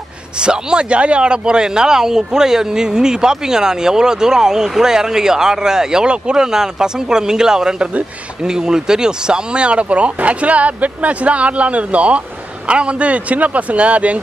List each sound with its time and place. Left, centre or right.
0.4 s speech: centre